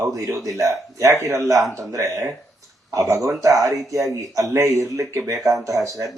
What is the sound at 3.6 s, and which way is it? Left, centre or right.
Speech, right.